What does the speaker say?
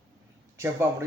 செவ்வாய்.